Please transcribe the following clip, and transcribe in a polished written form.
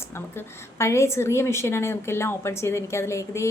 നമുക്ക് പഴയ ചെറിയ മെഷീനാണെങ്കിൽ നമുക്കെല്ലാം ഓപ്പൺ ചെയ്ത് എനിക്കതിൽ ഏകദേശം.